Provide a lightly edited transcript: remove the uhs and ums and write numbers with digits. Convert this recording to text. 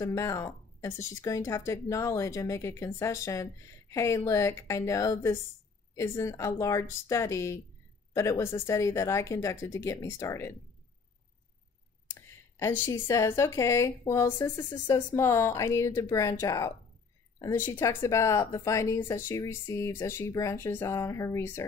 Amount. And so she's going to have to acknowledge and make a concession. Hey, look, I know this isn't a large study, but it was a study that I conducted to get me started. And she says, okay, well, since this is so small, I needed to branch out. And then she talks about the findings that she receives as she branches out on her research.